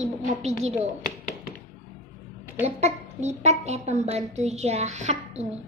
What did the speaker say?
Ibu mau pergi dulu. Lipat, lipat ya pembantu jahat ini.